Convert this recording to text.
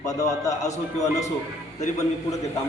पदावर आता असो किंवा नसो, तरी पण मी पुढं ते काम.